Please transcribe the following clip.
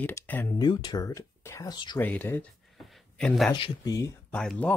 And neutered, castrated, and that should be by law.